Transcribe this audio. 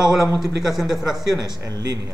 Hago la multiplicación de fracciones? En línea.